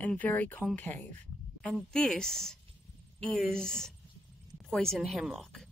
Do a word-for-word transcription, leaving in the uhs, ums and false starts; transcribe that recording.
and very concave. And this is poison hemlock.